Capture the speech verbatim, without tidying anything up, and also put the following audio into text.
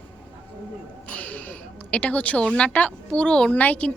এটা হচ্ছে ওড়নাটা, পুরো ওড়নায় কিন্তু।